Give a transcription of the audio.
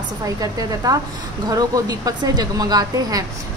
सफाई करते हैं तथा घरों को दीपक से जगमगाते हैं।